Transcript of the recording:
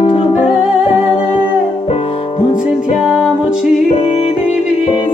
Bene, non sentiamoci divisi.